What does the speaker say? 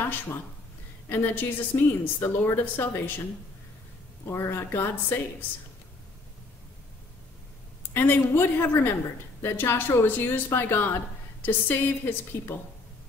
Joshua, and that Jesus means the Lord of salvation, or God saves. And they would have remembered that Joshua was used by God to save his people.